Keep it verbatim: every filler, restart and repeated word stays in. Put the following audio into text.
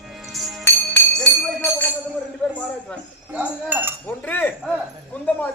எட்டு வயசுல பிறந்தவங்க ரெண்டு பேரும் மாறாச்சுவாங்க. யாருங்க? ஒன்று குந்தமா.